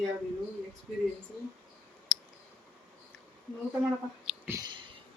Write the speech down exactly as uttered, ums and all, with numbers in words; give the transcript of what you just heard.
ಯಾವ್ದಿದು experience? ಊಟ ಮಾಡಪ್ಪ.